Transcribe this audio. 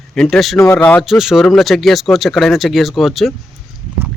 Interest ఉన్న వారు రావచ్చు, షోరూంలో చెక్ చేసుకోవచ్చు, ఎక్కడైనా చెక్ చేసుకోవచ్చు.